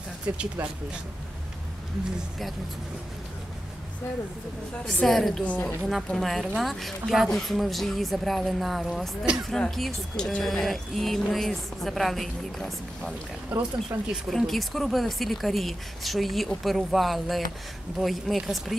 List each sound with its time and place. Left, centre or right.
4.8 s speech: centre
5.4 s a woman's voice: centre
5.8 s speech: centre
13.5 s speech: centre
13.9 s speech: right
14.3 s speech: centre